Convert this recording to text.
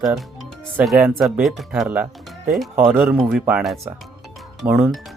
तर सगळ्यांचा बेत ठरला ते हॉरर मूव्ही पाहण्याचा, म्हणून.